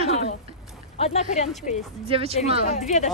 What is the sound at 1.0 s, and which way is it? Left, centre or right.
Speech, left.